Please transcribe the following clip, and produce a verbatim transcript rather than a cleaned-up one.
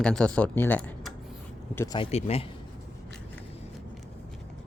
กันสดๆ นี่แหละ จุดไฟติดไหม